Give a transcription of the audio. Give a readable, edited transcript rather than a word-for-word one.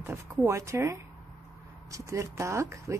Quarter, четвертак.